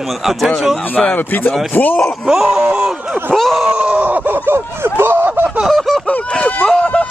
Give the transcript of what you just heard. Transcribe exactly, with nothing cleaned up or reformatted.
Potential? You just have a pizza. Boom! Boom! Boom! Boom! Boom!